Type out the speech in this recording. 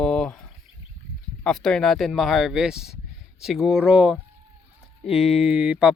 After natin ma-harvest, siguro.